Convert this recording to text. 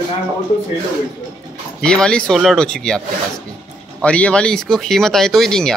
वो तो सेल हो गई सर। ये वाली सोल्ड आउट हो चुकी है आपके पास की, और ये वाली इसको कीमत आए तो ही देंगे।